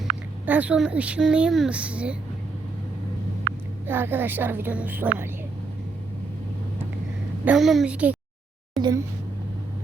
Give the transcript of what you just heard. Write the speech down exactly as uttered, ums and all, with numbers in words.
Ben sonra ışınlayayım mı sizi? Ve arkadaşlar, videonun son hali. Ben buna müzik ekledim.